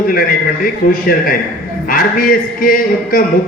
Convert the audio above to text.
రోజులు అనేటువంటిది crucial time. RBSK యొక్క.